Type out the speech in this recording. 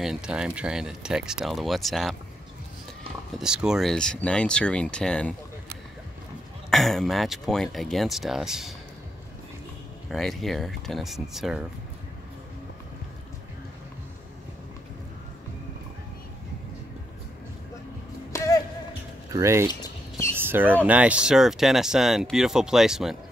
In time trying to text all the WhatsApp. But the score is 9 serving 10. Match point against us. Right here, Tennison serve. Great serve. Nice serve, Tennison. Beautiful placement.